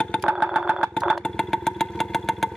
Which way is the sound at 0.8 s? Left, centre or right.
Centre.